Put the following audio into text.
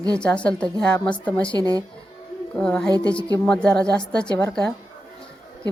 घ्यायचं असेल तर घ्या, मस्त मशीन आहे. आहे त्याची किंमत जरा जास्तच आहे बरं का.